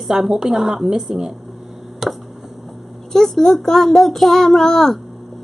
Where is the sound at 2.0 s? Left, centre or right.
Centre.